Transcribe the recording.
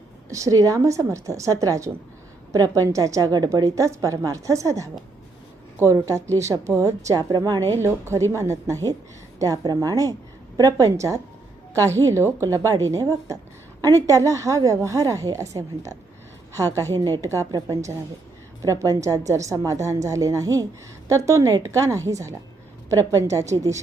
श्रीराम समर्थ. 17 जून. प्रपंचाच्या गडबडीतच परमार्थ साधावा. कोर्टातली शपथ ज्याप्रमाणे लोक खरी मानत नाहीत, त्याप्रमाणे प्रपंचात काही लोक लबाडीने वागतात आणि त्याला हा व्यवहार आहे असे म्हणतात. हा काही नेटका प्रपंच नव्हे. प्रपंचात जर समाधान झाले नाही तर तो नेटका नाही झाला. प्रपंचाची दिशा.